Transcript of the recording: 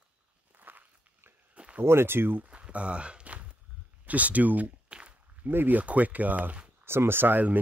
I wanted to just do maybe a quick some Masael